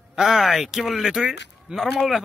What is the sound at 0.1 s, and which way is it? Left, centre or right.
A man's voice, centre.